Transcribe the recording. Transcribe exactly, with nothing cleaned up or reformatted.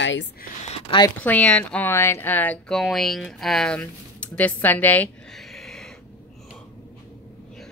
Guys, I plan on uh, going um, this Sunday.